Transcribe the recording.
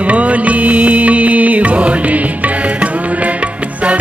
Holi. Holi.